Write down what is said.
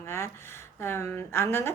அங்கங்கே.